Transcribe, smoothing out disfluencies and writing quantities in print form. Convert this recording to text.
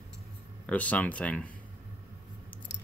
Or something.